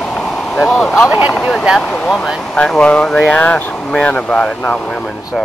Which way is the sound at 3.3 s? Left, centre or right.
Centre.